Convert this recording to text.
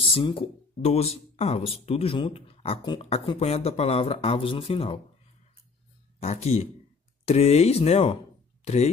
5 12 avos, tudo junto, acompanhado da palavra avos no final. Aqui, 3, né, ó, 3.